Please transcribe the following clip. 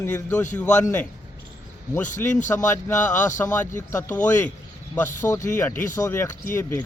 નિર્દોષ યુવાનને મુસ્લિમ સમાજના અસામાજિક તત્વોએ 200થી 250 વ્યક્તિએ.